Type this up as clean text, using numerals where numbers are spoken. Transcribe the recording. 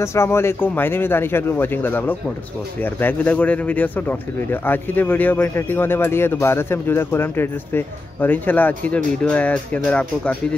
अस्सलाम वालेकुम, my name is Danish and you watching Raza Vlog Motorsports. We are back with a good video, so don't skip video. आज की जो video बड़ी interesting होने वाली है, दोबारा से मौजूदा खुर्रम ट्रेडर्स पे, और इंशाल्लाह आज की जो वीडियो है इसके अंदर आपको काफ़ी जो